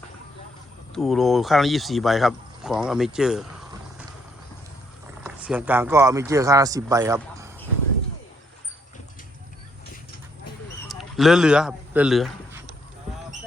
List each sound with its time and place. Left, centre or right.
0.9 s speech: centre
5.2 s speech: centre
10.8 s speech: centre